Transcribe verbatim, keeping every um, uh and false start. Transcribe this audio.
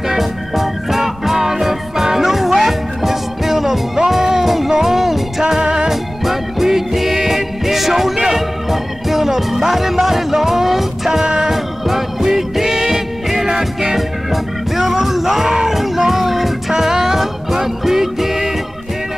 For all of our You know what? It's been a long, long time. But we did it Sure enough, been a mighty, mighty long time. But we did it again. Been a long, long time. But we did it.